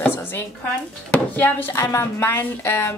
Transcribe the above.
Besser sehen könnt. Hier habe ich einmal mein